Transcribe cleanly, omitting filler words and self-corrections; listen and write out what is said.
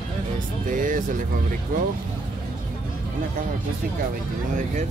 Se le fabricó una caja acústica 29 Hz.